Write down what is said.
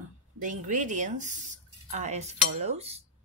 The ingredients are as follows.